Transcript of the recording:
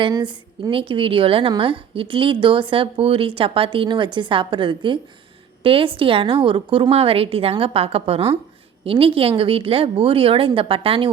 Friends, இன்றைக்கி வீடியோவில் நம்ம இட்லி, தோசை, பூரி, சப்பாத்தின்னு வச்சு சாப்பிட்றதுக்கு டேஸ்டியான ஒரு குருமா வெரைட்டி தாங்க பார்க்க போகிறோம். இன்றைக்கி எங்கள் வீட்டில் பூரியோட இந்த பட்டாணி.